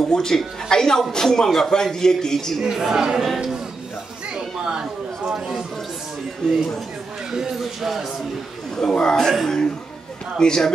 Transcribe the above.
Ukuthi ayinawuphuma ngaphandle yegeyithini. Nizabe.